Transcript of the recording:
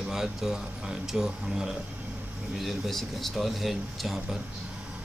बाद जो हमारा visual basic install है जहाँ पर।